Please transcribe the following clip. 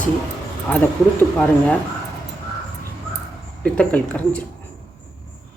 அதை கொடுத்து பாருங்கள், பித்தக்கல் கரைஞ்சிரும்.